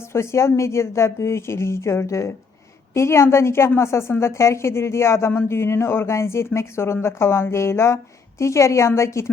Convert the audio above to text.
Sosyal medyada da böyük ilgi gördü. Bir yanda nikah masasında terk edildiği adamın düğününü organize etmek zorunda kalan Leyla, diğer yanda gitmek.